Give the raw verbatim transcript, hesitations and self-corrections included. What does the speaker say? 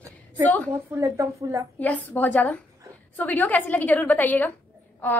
सो, बहुत फुल, एकदम फुल है। यस, बहुत ज़्यादा। सो, वीडियो कैसी लगी जरूर बताइएगा। और।